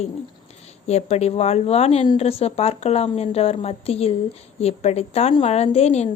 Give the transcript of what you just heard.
எப்படி வாழ்வான் என்று பார்க்கலாம் என்றவர் மத்தியில் இப்படித்தான் வாழ்ந்தேன்.